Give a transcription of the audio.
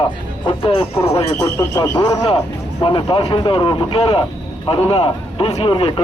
ಒತ್ತಾಯಪೂರ್ವಕವಾಗಿ ಕೊಟ್ಟಂತ ದೂರನ್ನ ಮಾನ್ಯ ತಹಶೀಲ್ದಾರ್ ಅವರ ಮುಖೇನ ಅದನ್ನ DC ಅವರಿಗೆ.